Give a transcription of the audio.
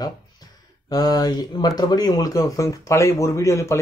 மற்றபடி உங்களுக்கு பழைய ஒரு வீடியோவில் பழைய.